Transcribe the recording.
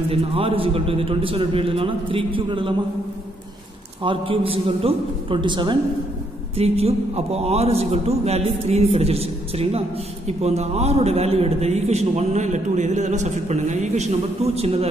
Then r is equal to இது 27 எப்படி எழுதலாம்னா 3 cube எழுதலாமா? R cube is equal to 27, 3 cube. அப்போ r is equal to value 3ன்னு கிடைச்சிருச்சு, சரிங்களா? இப்போ அந்த ஆரோட வேல்யூ எடுத்து ஈக்குவேஷன் 1 இல்லை 2 எதில் எதனா சப்ஸ்டிட் பண்ணுங்க. ஈக்குவேஷன் நம்பர் 2 சின்னதாக.